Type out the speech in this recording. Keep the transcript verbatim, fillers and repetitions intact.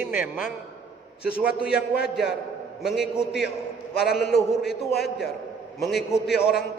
Memang sesuatu yang wajar. Mengikuti para leluhur itu wajar. Mengikuti orang.